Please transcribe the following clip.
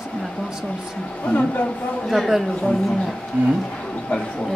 Ma grande soeur aussi. Elle s'appelle le Volmina. Faut parler fort.